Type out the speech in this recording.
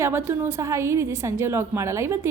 ಯಾವತ್ತೂ ಸಹ ಈ ರೀತಿ ಸಂಜೆ ವ್ಲಾಗ್ ಮಾಡಲ್ಲ. ಇವತ್ತು.